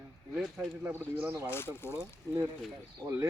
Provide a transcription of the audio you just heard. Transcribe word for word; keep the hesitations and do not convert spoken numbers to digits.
Late થાય છે એટલે આપણે દિવેલાનું વાવેતર થોડો લેટ થઈ છે. હવે.